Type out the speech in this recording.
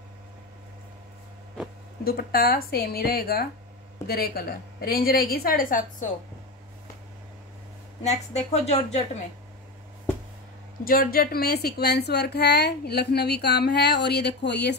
दुपट्टा same ही रहेगा, grey colour. Range रहेगी 750। Next देखो जॉर्जेट में, जॉर्जेट में सीक्वेंस वर्क है, लखनवी काम है। और ये देखो ये